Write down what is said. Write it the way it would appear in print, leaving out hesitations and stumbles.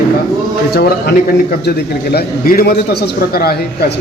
त्याच्यावर अनेकांनी कब्जा देखील केला आहे. बीडमध्ये तसाच प्रकार आहे काय?